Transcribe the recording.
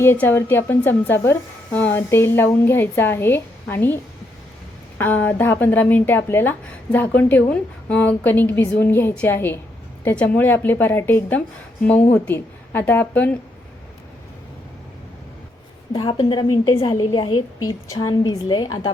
याच्यावरती आपण चमचाभर तेल लावून घ्यायचं आहे आणि 10-15 मिनटे आपल्याला झाकण ठेवून कणिक भिजवून घ्यायचे आहे. त्याच्यामुळे आपले पराठे एकदम मऊ होतील. आता आपण 10-15 मिनटे झालेली आहेत, पीठ छान भिजलं आहे. आता.